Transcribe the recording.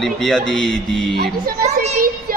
Olimpiadi di